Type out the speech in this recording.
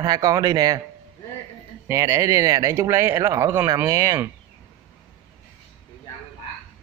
Hai con đi nè. Nè để đi nè, để chút lấy lót ổi con nằm nghe.